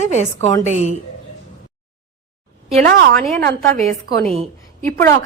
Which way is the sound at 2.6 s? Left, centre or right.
Right.